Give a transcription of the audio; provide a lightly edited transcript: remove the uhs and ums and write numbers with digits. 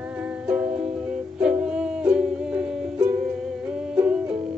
Hey, hey.